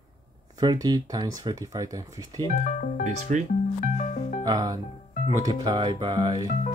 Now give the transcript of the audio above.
30 times 35 times 15, these three, and multiply by